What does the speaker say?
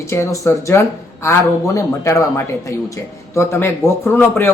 છે. એનું સર્જન આ રોગોને મટાડવા માટે થયું છે. તો તમે ગોખરુનો પ્રયોગ.